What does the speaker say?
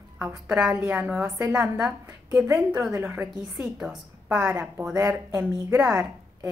Australia, Nueva Zelanda, que dentro de los requisitos para poder emigrar